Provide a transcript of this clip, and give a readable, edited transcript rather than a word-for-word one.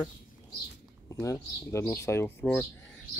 Né? Ainda não saiu flor.